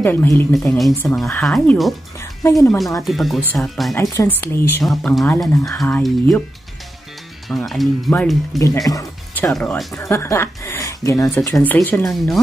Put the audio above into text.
Dahil mahilig na tayo ngayon sa mga hayop, ngayon naman ang ating pag-uusapan ay translation, mga pangalan ng hayop, mga animal, ganun. Charot. Ganon, sa translation lang, no?